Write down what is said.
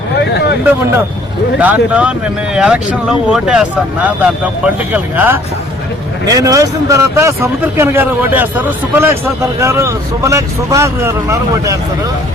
ఉండు ఉండు. దాంట్లో నేను ఎలక్షన్ లో ఓటేస్తాను. దాంట్లో పొలిటికల్ గా నేను వేసిన తర్వాత సముద్రఖని గారు ఓటేస్తారు, శుభలేఖ సుధాకర్ గారు ఉన్నారు ఓటేస్తారు.